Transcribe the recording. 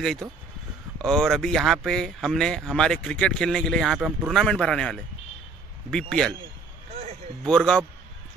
गई तो। और अभी यहाँ पे हमने हमारे क्रिकेट खेलने के लिए यहाँ पे हम टूर्नामेंट भराने वाले, BPL Borgaon.